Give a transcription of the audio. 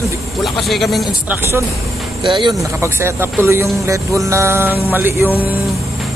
Wala kasi kaming instruction. Kaya yun, nakapag-set up tuloy yung LED wall ng mali yung